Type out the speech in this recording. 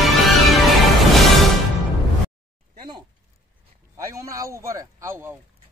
કેનો? ભાઈ, હું હમણાં આવું, ઉભો રે, આવું આવું.